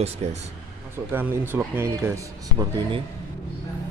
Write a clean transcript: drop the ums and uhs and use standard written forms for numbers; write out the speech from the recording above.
Guys. Masukkan insuloknya ini guys, seperti ini.